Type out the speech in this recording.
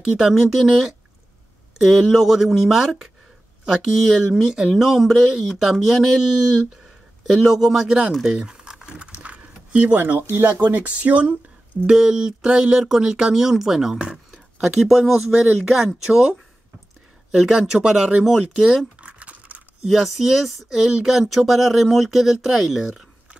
Aquí también tiene el logo de Unimarc. Aquí el nombre y también el logo más grande. Y bueno, y la conexión del tráiler con el camión, bueno, aquí podemos ver el gancho para remolque. Y así es el gancho para remolque del tráiler.